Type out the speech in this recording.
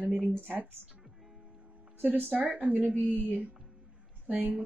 Animating the text. So to start, I'm going to be playing with